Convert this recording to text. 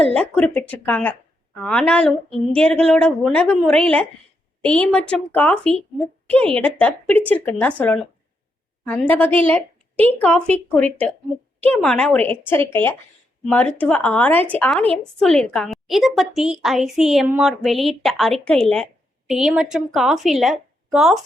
குறிப்பிட்டிருக்காங்க. ஆனாலும் இந்தியர்களோட உணவு முறையில டீ மற்றும் காஃபி முக்கிய இடத்தை பிடிச்சிருக்குன்னு தான் சொல்லணும். அந்த வகையில டீ காஃபி குறித்து முக்கியமான ஒரு எச்சரிக்கையை மருத்துவ ஆராய்ச்சி ஆணையம் சொல்லியிருக்காங்க. இதை பத்தி ICMR வெளியிட்ட அறிக்கையில டீ மற்றும் காஃபில